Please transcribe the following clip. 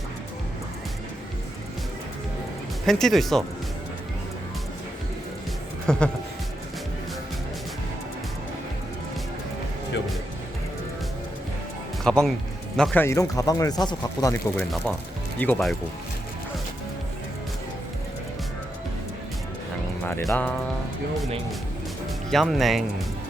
팬티도 있어. 귀엽네. 가방, 나 그냥 이런 가방을 사서 갖고 다닐 걸 그랬나 봐. 이거 말고. 양말이랑. 귀엽네. 귀엽네.